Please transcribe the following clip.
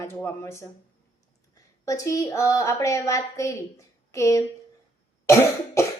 જોવા મળશે. પછી આપણે વાત કરી કે